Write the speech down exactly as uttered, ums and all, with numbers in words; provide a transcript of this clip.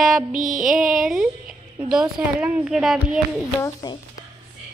Gabriel doce, Alan Gabriel doce.